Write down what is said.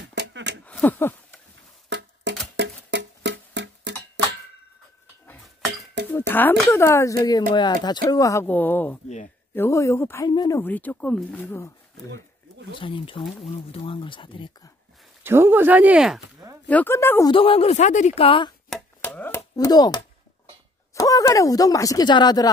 이거 담도 다 저기 뭐야 다 철거하고. 예. 요거 팔면은 우리 조금 이거. 예. 고사님 저 오늘 우동 한 그릇 사드릴까? 정 고사님, 이거 끝나고 우동 한 그릇 사드릴까? 우동. 송화관에 우동 맛있게 잘하더라.